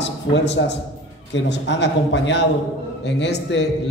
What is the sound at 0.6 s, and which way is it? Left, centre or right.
A man's voice, left.